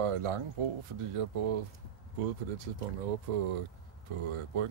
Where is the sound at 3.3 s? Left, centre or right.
Right.